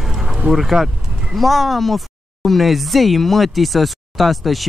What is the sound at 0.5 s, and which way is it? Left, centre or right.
Speech, centre.